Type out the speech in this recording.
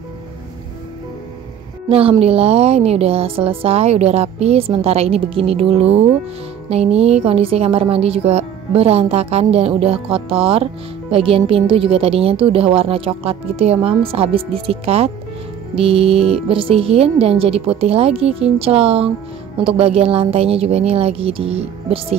Nah, alhamdulillah ini udah selesai, udah rapi. Sementara ini begini dulu. Nah, ini kondisi kamar mandi juga berantakan dan udah kotor. Bagian pintu juga tadinya tuh udah warna coklat gitu ya, Mams. Habis disikat, dibersihin dan jadi putih lagi, kinclong. Untuk bagian lantainya juga ini lagi dibersihin.